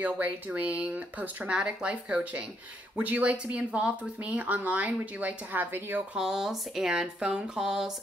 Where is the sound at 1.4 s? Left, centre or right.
Centre; by 6.0 s right.